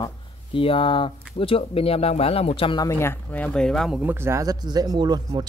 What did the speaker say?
Thì bữa trước bên em đang bán là 150 ngàn, hôm nay em về bác một cái mức giá rất dễ mua luôn.